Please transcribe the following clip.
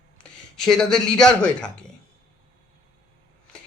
সে তাদের লিডার হয়ে থাকে।